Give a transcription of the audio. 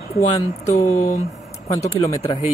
Cuánto kilometraje